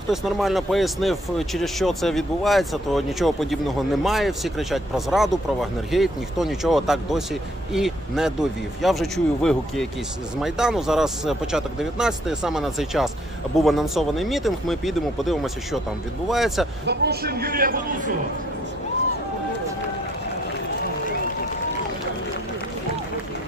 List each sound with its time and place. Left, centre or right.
0.1 s speech: centre
16.8 s a man's voice: right